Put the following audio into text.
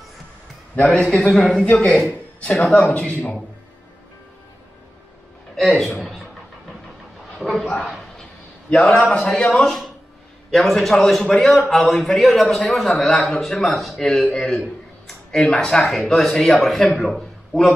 Ya veréis que esto es un ejercicio que se nota muchísimo. Eso es. Opa. Y ahora pasaríamos, ya hemos hecho algo de superior, algo de inferior, y ahora pasaríamos a relax, lo que es el masaje. Entonces sería, por ejemplo, uno.